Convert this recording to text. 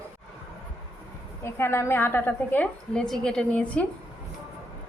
এখানে আমি আটাটা থেকে লেচি কেটে নিয়েছি।